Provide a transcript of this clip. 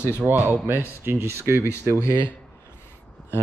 This right old mess. Ginger Scooby's still here.